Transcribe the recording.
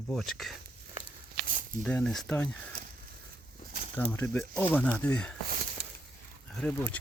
Бочки. Де не стань, там гриби. Обана, дві. Грибочки.